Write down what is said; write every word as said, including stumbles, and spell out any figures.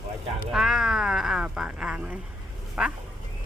อ่าอ่าปากอ่างเลยปะ